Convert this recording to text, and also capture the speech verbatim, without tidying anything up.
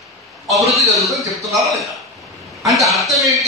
అభివృద్ధి జరుగుతుందని చెప్తున్నారా లేదా? అంటే అర్థం ఏంటి?